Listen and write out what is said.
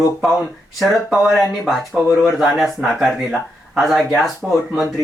पाहून शरद पवार यांनी भाजपाबरोबर जाण्यास नकार दिला. आज हा गॅसस्फोट मंत्री.